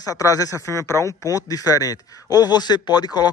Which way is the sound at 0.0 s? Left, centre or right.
Left.